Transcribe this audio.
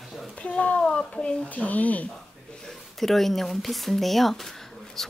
플라워 프린팅이 들어있는 원피스인데요.